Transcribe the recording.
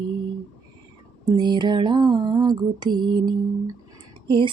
ನೆರಳಾಗುತ್ತೀನಿ.